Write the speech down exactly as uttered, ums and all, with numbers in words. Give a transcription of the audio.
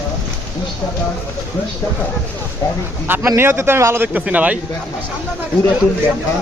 বিশ টাকা, বিশ টাকা। অনেক আপনার নিয়তি তো আমি ভালো দেখতেছি না ভাই। পুরাতন ব্যথা।